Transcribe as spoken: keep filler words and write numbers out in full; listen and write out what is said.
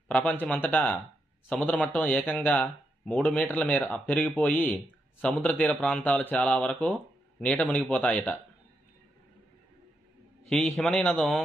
ప్రపంచమంతటా సముద్ర మట్టం ఏకంగా మూడు మీటర్ల మేర పెరిగిపోయి సముద్ర తీర ప్రాంతాలు చాలా వరకు నీట మునిగిపోతాయట. ఈ హిమనీనదం.